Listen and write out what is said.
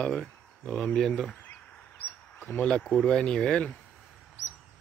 Lo van viendo como la curva de nivel.